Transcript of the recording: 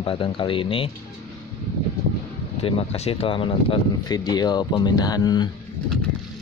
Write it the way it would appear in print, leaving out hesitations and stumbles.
Kesempatan kali ini. Terima kasih telah menonton video pemindahan.